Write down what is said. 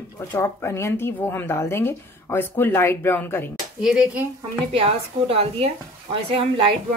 Chop onion थी वो हम डाल देंगे और इसको लाइट ब्राउन करेंगे। ये देखें हमने प्याज को डाल दिया और इसे हम लाइट ब्राउन।